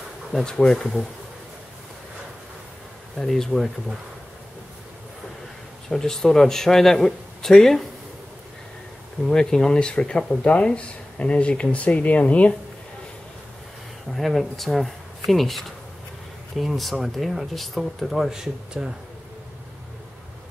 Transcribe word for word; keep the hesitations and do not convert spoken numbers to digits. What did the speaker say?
That's workable. That is workable. So I just thought I'd show that to you. Been working on this for a couple of days, and as you can see down here, I haven't uh, finished the inside there. I just thought that I should uh,